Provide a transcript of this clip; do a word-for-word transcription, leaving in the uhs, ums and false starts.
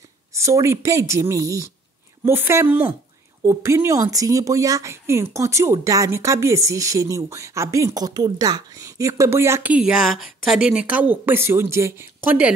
sórí péèjì mi yìí. Mo fẹ́ mọ̀ opinion tiyín, bóyá nǹkan tí ò dáa ni kábíyèsí ṣe ni o, àbí nǹkan tó dáa, ipe bóyá kí ìyá Tadéníkàwò pèsè oúnjẹ kán dẹ̀.